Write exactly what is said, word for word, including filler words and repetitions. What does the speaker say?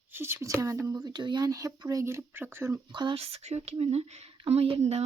Hiç bitiremedim bu videoyu. Yani hep buraya gelip bırakıyorum. O kadar sıkıyor ki beni. Ama yarın devam.